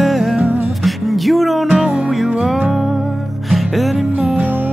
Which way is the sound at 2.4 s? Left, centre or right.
Centre.